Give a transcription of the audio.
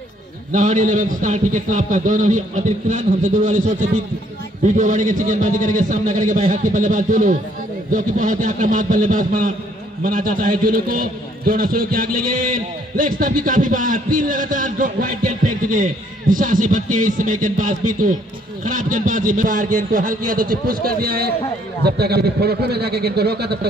Nahani 11 star cricket club का दोनों ही अतिरिक्त रन। हमसे दूर वाले शॉट से बीट ओवर के गेंदबाजी करेंगे, सामना करेंगे बाएं हाथ के बल्लेबाज जुलू, जो कि बहुत ही आक्रामक बल्लेबाज माना जाता है। जुलू को दौड़ना शुरू किया, अगले गेंद लेग स्टंप की काफी बार तीन लगातार वाइड गेंद फेंक चुके, दिशा से भटके इस समय गेंदबाज बीतू। खराब गेंदबाजी में बाहर गेंद को हल्की हाथों से पुश कर दिया है। जब तक अपने फोटो में जाके गेंद को रोका तब तक।